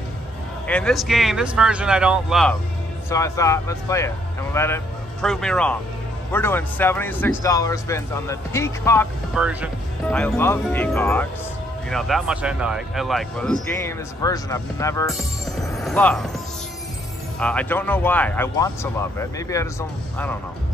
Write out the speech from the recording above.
In this game, this version I don't love. So I thought, let's play it and let it prove me wrong. We're doing $76 spins on the peacock version. I love peacocks. You know, that much I like. But this game, this version I've never loved. I don't know why. I want to love it. Maybe I just don't, I don't know.